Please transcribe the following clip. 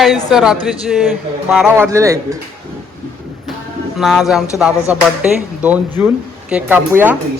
रात्रीचे 12 वाजलेले आहेत ना. आज आमच्या दादाचा बर्थडे, 2 जून. केक कापूया.